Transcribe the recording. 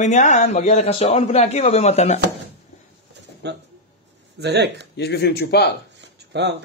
עניין, מגיע לך שעון בני עקיבא במתנה. זה ריק. יש בפנים צ'ופר. צ'ופר.